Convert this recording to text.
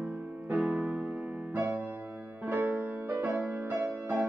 (no speech)